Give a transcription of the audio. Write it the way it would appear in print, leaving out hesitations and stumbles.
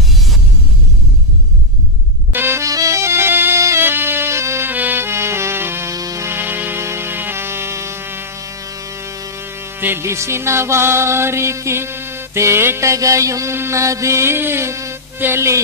తెలిసిన వారికి తేటగయున్నది.